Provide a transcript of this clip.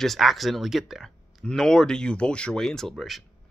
Just accidentally get there, nor do you vote your way into liberation.